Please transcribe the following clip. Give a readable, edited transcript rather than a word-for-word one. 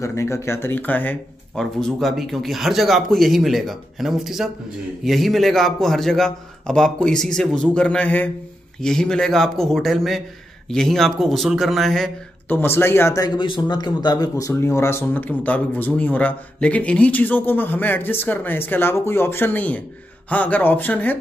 करने का क्या तरीक़ा है और वुज़ू का भी, क्योंकि हर जगह आपको यही मिलेगा, है ना मुफ्ती साहब? यही मिलेगा आपको हर जगह। अब आपको इसी से वुज़ू करना है, यही मिलेगा आपको होटल में, यही आपको गुस्ल करना है। तो मसला ये आता है कि भाई सुन्नत के मुताबिक गुस्ल नहीं हो रहा, सुन्नत के मुताबिक वुज़ू नहीं हो रहा, लेकिन इन्हीं चीज़ों को हमें एडजस्ट करना है, इसके अलावा कोई ऑप्शन नहीं है। हाँ, अगर ऑप्शन है।